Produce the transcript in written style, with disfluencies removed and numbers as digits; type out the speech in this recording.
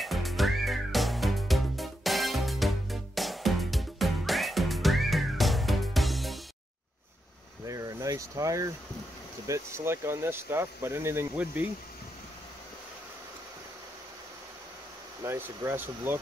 They are a nice tire. It's a bit slick on this stuff, but anything would be. Nice aggressive look.